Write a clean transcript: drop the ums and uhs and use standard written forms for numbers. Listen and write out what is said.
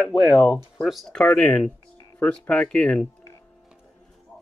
Whale, first card in, first pack in.